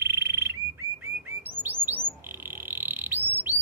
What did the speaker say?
(no speech)